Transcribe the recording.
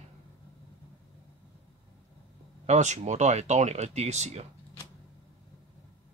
咁啊，全部都係當年嗰啲 DX 啊。